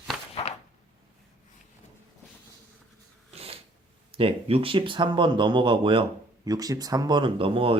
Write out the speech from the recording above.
네, 63번 넘어가고요. 63번은 넘어가기.